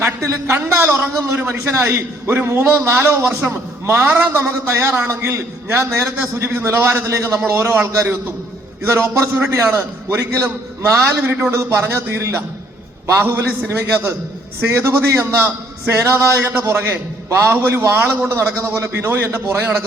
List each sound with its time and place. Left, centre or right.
0.2 s a man's voice: right
8.8 s a man's voice: right